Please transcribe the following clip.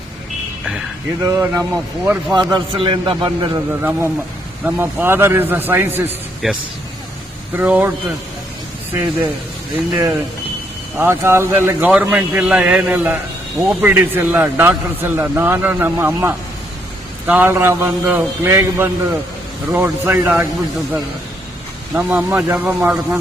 ಇದು ನಮ್ಮ four fathers ಬಂದಿರೋದು. ನಮ್ಮ father is a scientist throughout ಇದೆ ಇಂಡಿಯಾ. ಆ ಕಾಲದಲ್ಲಿ ಗೌರ್ಮೆಂಟ್ ಇಲ್ಲ, ಏನಿಲ್ಲ, OPDs ಇಲ್ಲ, ಡಾಕ್ಟರ್ಸ್ ಇಲ್ಲ. ನಾನು, ನಮ್ಮ ಅಮ್ಮ, ಕಾಲ್ರ ಬಂದು, ಪ್ಲೇಗ್ ಬಂದು ರೋಡ್ ಸೈಡ್ ಹಾಕ್ಬಿಟ್ಟಿರ್ತಾರೆ. ನಮ್ಮ ಅಮ್ಮ ಜಪ ಮಾಡ್ಕೊಂಡು.